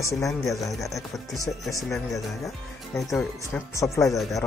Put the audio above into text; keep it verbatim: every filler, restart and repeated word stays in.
AC line दिया जाएगा, एक पत्ती से एसी लाइन दिया जाएगा, नहीं तो इसमें सप्लाई जाएगा।